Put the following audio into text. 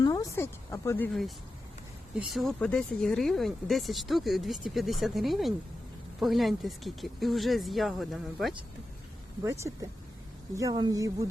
Носить, а подивись. І всього по 10 гривень, 10 штук, 250 гривень. Погляньте скільки. І вже з ягодами, бачите? Бачите? Я вам її буду.